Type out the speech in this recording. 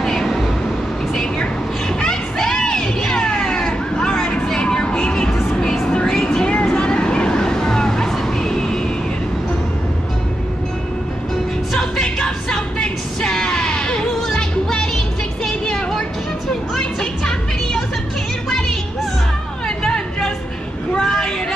Name? Xavier? Xavier! All right, Xavier, we need to squeeze 3 tears out of you for our recipe. So think of something sad! Ooh, like weddings, Xavier, or kittens. Or TikTok videos of kitten weddings. Oh, and then just cry it